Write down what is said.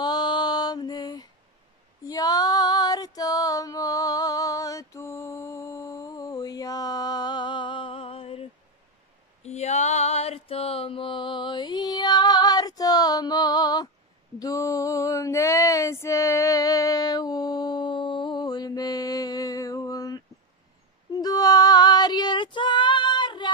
Doamne, iartă-mă Tu iar. Iartă-mă, iartă-mă, Dumnezeul meu. Doar iertarea.